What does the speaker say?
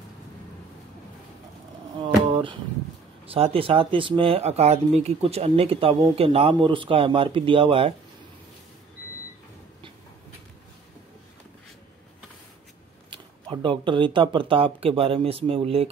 और साथ ही साथ इसमें अकादमी की कुछ अन्य किताबों के नाम और उसका MRP दिया हुआ है। और डॉक्टर रीता प्रताप के बारे में इसमें उल्लेख।